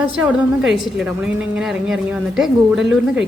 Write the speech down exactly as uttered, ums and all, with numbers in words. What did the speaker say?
First അവിടെ നിന്നൊന്നും കഴിച്ചിട്ടില്ല. നമ്മളിങ്ങനെ ഇങ്ങനെ ഇറങ്ങി ഇറങ്ങി വന്നിട്ട് ഗൂഡല്ലൂരിൽ നിന്ന്.